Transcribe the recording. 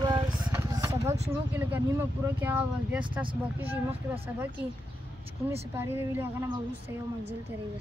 سبق شروع کړي، لکه نیمه پوره کړي، هغه بیا ستا سبق شي، مخکې به سبق کړي چې کومې سپارې دې ویلي هغه نه به وروسته یو منزل تېروي.